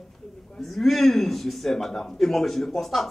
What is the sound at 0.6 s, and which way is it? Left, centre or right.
A man's voice, centre.